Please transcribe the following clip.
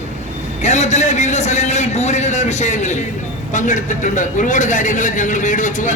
കേരളത്തിലെ വിവിധ സ്ഥലങ്ങളിൽ ഭൂരഹിത വിഷയങ്ങളിൽ പങ്കെടുത്തിട്ടുണ്ട്. ഒരുപാട് കാര്യങ്ങളിൽ ഞങ്ങൾ വീട് വെച്ചു.